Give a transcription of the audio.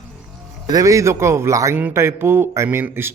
ఇదే ఇది ఒక vlogging type, I mean.